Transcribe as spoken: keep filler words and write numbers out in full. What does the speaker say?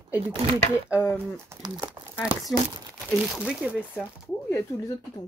Et du coup, j'étais euh, Action. Et j'ai trouvé qu'il y avait ça. Ouh, il y a tous les autres qui tombent.